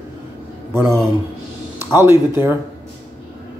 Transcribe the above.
But I'll leave it there.